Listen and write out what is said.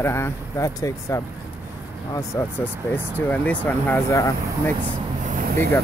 That takes up all sorts of space too. And this one has a makes bigger